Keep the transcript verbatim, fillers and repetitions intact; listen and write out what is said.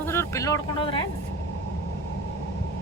ಹೋದ್ರ ಪಿಲ್ಲು ಹೊಡ್ಕೊಂಡು ಹೋದ್ರ.